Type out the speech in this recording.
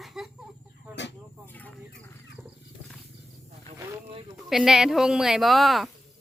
เป็นแดดทงเมื่อยบ่?